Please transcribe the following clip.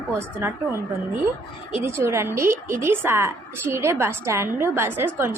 పోస్తున్నట్టు ఉంటుంది. ఇది చూడండి, ఇది షిరిడి bus stand. Buses కొంచెం.